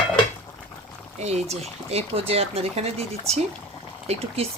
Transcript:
এই যে এই পর্যায়ে আপনার এখানে দিয়ে দিচ্ছি একটু।